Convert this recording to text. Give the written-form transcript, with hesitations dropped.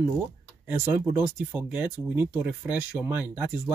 Know, and some people don't still forget. We need to refresh your mind. That is why.